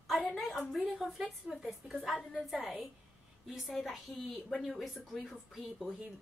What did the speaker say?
I don't know, I'm really conflicted with this because at the end of the day, you say that he, when you it's a group of people, he